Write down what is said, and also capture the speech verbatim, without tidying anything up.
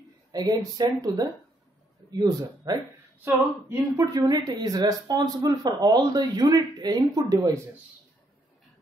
again sent to the user, right? So input unit is responsible for all the unit input devices.